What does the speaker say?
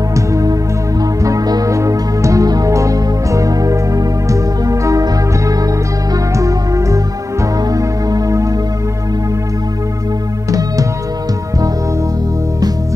(no speech)